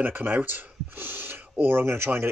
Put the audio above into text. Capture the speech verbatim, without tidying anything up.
Gonna come out, or I'm gonna try and get it.